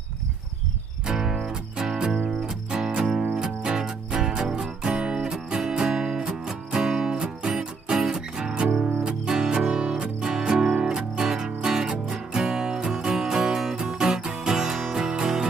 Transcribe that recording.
(no speech)